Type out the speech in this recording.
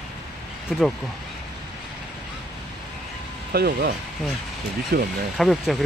부드럽고. 타이어가 좀 미끄럽네. 가볍죠.